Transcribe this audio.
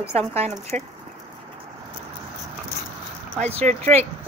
Some kind of trick? What's your trick?